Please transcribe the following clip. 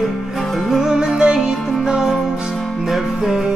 Illuminate the nose and their face.